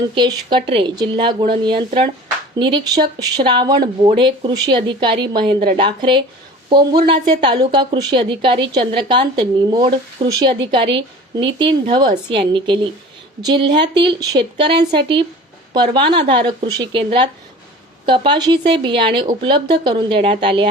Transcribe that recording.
लंकेश कटरे, जिल्हा गुणनियंत्रण निरीक्षक श्रावण बोढे, कृषी अधिकारी महेंद्र डाखरे, पोंभुर्णाचे तालुका कृषी अधिकारी चंद्रकांत निमोड, कृषी अधिकारी नितीन ढवस यांनी केली. जिल्ह्यातील शेतकऱ्यांसाठी परवानाधारक कृषी केंद्रात कपाशीचे बियाणे उपलब्ध करून देण्यात आले.